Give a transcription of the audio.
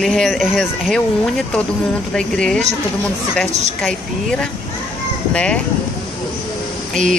Ele reúne todo mundo da igreja, todo mundo se veste de caipira, né? E